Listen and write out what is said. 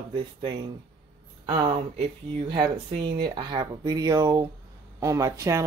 This thing. If you haven't seen it, I have a video on my channel.